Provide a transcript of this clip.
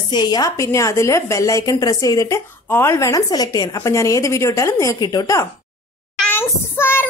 ചെയ്യുക. പിന്നെ അതിൽ bell icon press ചെയ്തിട്ട് ഓൾ വേണം സെലക്ട് ചെയ്യാൻ. അപ്പൊ ഞാൻ ഏത് വീഡിയോ ഇട്ടാലും നിങ്ങൾക്ക് കിട്ടും കേട്ടോ. Thanks for.